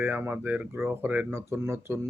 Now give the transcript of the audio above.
আমাদের গ্রো করে নতুন নতুন।